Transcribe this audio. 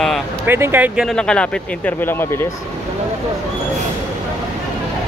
Pwedeng kahit gano'n lang kalapit, interview lang mabilis.